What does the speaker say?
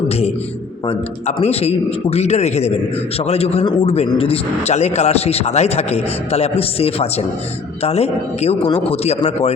মধ্যে আপনি সেই পুঁটলিটা রেখে দেবেন। সকালে যখন উঠবেন, যদি চালের কালার সেই সাদাই থাকে, তাহলে আপনি সেফ আছেন, তাহলে কেউ কোনো ক্ষতি আপনার করে।